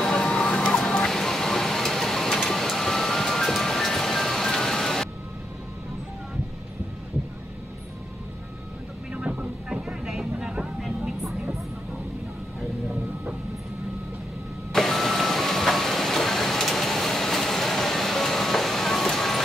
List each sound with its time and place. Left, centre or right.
0.0 s vehicle: centre
9.1 s vehicle: centre
14.7 s vehicle: centre